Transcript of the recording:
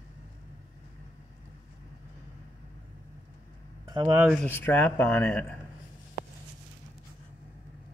Oh wow, there's a strap on it.